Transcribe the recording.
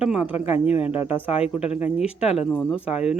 മാത്രം കഞ്ഞി വേണ്ട കേട്ടോ. സായിക്കുട്ടന് കഞ്ഞി ഇഷ്ടമല്ലെന്ന് തോന്നുന്നു. സായുവിന്.